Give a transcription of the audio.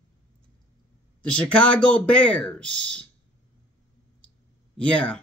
The Chicago Bears. Yeah.